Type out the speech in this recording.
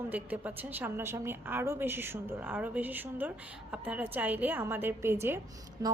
দেখতে পাচ্ছেন সামনাসামনি আরও বেশি সুন্দর, আরও বেশি সুন্দর। আপনারা চাইলে আমাদের পেজে।